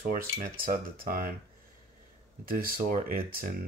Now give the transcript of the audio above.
Swordsmiths at the time. This sword, it's in